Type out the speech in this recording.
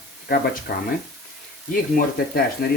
кабачками. Їх можете теж нарізати.